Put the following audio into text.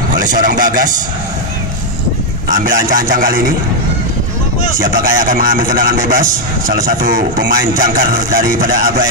Oleh seorang Bagas. Ambil ancang-ancang kali ini. Siapakah yang akan mengambil tendangan bebas? Salah satu pemain jangkar daripada Aba.